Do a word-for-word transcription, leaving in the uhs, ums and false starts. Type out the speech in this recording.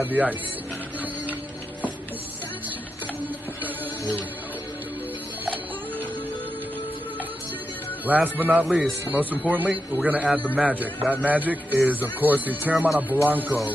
The ice. Here we go. Last but not least, most importantly, we're gonna add the magic. That magic is, of course, the Teremana Blanco.